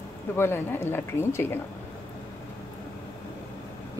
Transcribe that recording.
ഇതുപോലെ തന്നെ എല്ലാ ട്രീയും ചെയ്യണം.